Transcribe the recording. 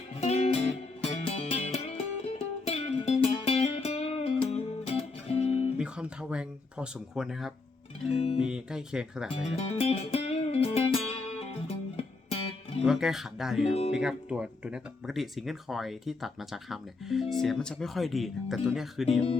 มีความ twang พอสมควรนะครับ มีใกล้เคียงขนาดเลยนะ หรือว่าแก้ขัดได้เลยนะปิกอัพตัวนี้ปกติ single coil ที่ตัดมาจาก hum เนี่ย เสียงมันจะไม่ค่อยดีนะแต่ตัวเนี้ยคือดี